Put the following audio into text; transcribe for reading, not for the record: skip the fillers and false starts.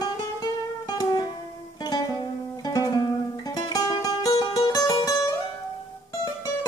(no speech)